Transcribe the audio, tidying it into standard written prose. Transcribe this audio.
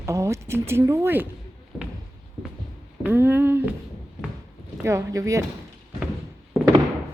อ๋อ จริง ๆ ด้วย Ja, jag vet.